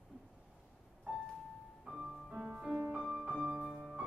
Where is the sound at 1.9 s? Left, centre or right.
Centre.